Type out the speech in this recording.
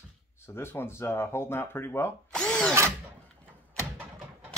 So this one's holding out pretty well.